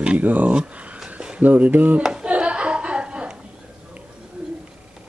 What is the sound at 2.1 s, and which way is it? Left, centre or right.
Hands, right.